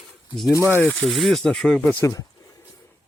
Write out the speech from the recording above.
Знімається, звісно, що якби це.